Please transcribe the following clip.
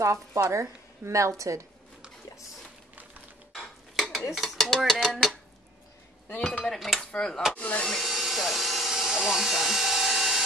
Soft butter, melted. Yes. This, pour it in. Then you have to let it mix for a long time.